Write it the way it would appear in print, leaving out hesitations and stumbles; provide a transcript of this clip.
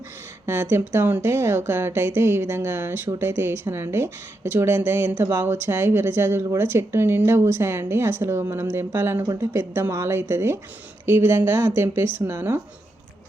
తెంపుతూ ఉంటే ఒకటైతే ఈ విధంగా షూట్ అయితే చేశానండి. చూడండి ఎంత బాగా వచ్చాయి. విరజాజులు కూడా చెట్టు నిండా పూసాయండి. అసలు మనం తెంపాలనుకుంటే పెద్ద మాల అవుతుంది. ఈ విధంగా తెంపేస్తున్నాను.